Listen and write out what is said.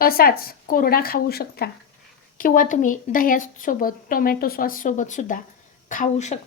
असाच कोरडा खाऊ शकता किंवा तुम्ही दह्यासोबत, टोमॅटो सॉससोबतसुद्धा खाऊ शकता.